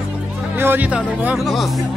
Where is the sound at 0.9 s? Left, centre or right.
Centre.